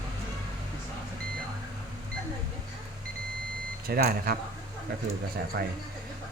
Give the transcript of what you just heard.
ใช้ได้นะครับ ก็คือกระแสไฟ